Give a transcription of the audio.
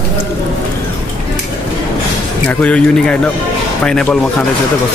यहाँको यो unique item pineapple म खाँदैछु त।